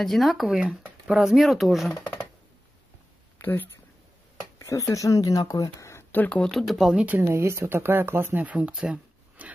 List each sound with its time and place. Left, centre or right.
0.0 s speech: centre
0.5 s speech: centre
3.3 s a sound: left
4.6 s speech: left
6.1 s speech: left
6.5 s speech: centre
7.2 s speech: right
8.5 s speech: centre